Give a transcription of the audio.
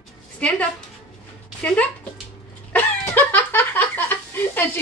Stand up. Stand up. And she